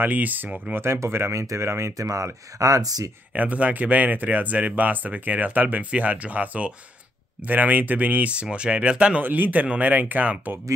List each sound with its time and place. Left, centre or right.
0.0 s speech: right
0.7 s speech: right
2.0 s speech: right
2.6 s speech: right
3.3 s speech: right
9.2 s speech: right